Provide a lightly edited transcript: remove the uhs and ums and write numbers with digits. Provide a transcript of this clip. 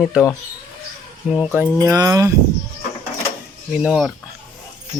Ito, yung kanyang minor.